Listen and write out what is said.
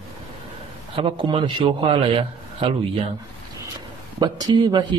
A va kuma u sha uhar la yô, a lu yan. Kpa Tiv va hii.